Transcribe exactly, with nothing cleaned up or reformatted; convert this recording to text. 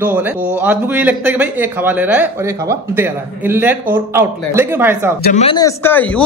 दो होल है, तो आदमी को ये लगता है कि भाई एक हवा ले रहा है और एक हवा दे रहा है, इनलेट और आउटलेट। लेकिन भाई साहब जब मैंने इसका यूज